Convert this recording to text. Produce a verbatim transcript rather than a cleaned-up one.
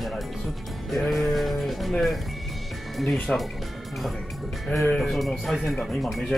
じゃないですって言って、ほんで電子タバコカフェに行く、その最先端の今メジャー。